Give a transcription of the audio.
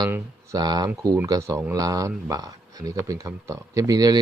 ง3คูณกับ2ล้านบาท อันนี้ก็เป็นคำตอบเช่นปีนี้